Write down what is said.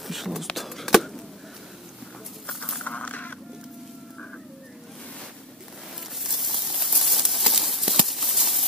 Пішло в сторону.